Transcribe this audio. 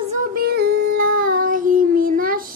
بالله من.